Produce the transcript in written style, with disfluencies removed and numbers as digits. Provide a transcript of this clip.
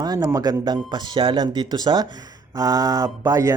Ang magandang pasyalan dito sa bayan.